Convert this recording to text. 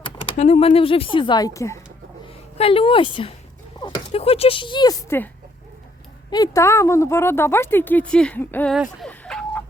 Вони в мене вже всі зайки. Хальося, ти хочеш їсти? І там он борода. Бачите, які ці.